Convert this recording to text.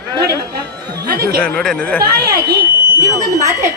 ನೋಡಿ ಮಕ್ಕಳ, ಅದಕ್ಕೆ ನೋಡಿ ಅನ್ನೋದು. ತಾಯಿಯಾಗಿ ನಿಮಗೊಂದು ಮಾತು.